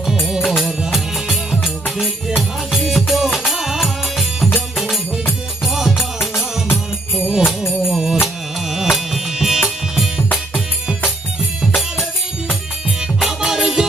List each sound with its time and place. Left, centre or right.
0.1 s music: centre
7.4 s music: left
7.9 s music: centre
13.1 s music: centre